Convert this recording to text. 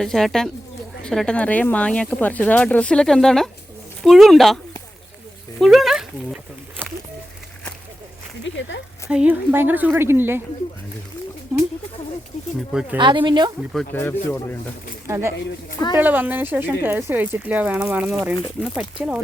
ചേട്ടൻ നിറയെ മാങ്ങയൊക്കെ പറിച്ചത്. ആ ഡ്രസ്സിലൊക്കെ എന്താണ്, പുഴുണ്ടോ? പുഴുവാണ്. അയ്യോ, ഭയങ്കര ചൂടടിക്കുന്നില്ലേ? ആദ്യം മിന്നു. ഇനിയിപ്പോ KFC order ചെയ്യണ്ടേ? അതെ, കുട്ടികൾ വന്നതിന് ശേഷം KFC കഴിച്ചിട്ടില്ല, വേണം വേണമെന്ന് പറയുന്നുണ്ട്. ഇന്ന് പറ്റിയാൽ.